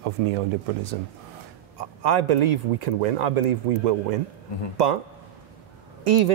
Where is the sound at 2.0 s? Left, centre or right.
Right.